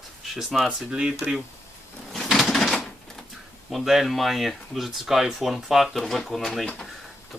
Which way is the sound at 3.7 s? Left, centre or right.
Centre.